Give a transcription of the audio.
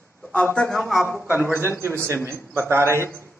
तो अब तक हम आपको कन्वर्जन के विषय में बता रहे थे।